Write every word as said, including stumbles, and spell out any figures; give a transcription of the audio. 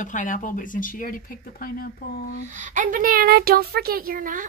The pineapple, but since she already picked the pineapple. And banana, don't forget you're not.